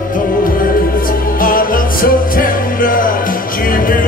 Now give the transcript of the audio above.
The words are not so tender. She will.